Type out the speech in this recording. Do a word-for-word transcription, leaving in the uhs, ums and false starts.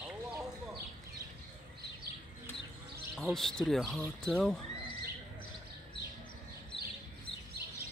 Austria Hotel.